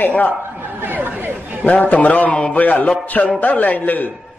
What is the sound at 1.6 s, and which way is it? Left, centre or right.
A man's voice, left.